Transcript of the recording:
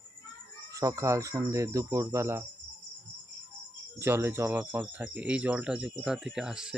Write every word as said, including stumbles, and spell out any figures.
সকাল সন্ধে দুপুরবেলা জলে জলাকল থাকে। এই জলটা যে কোথা থেকে আসছে।